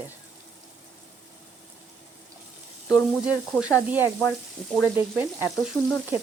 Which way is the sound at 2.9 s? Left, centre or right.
Centre.